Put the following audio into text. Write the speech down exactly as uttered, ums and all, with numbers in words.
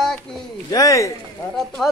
की जय। भारत।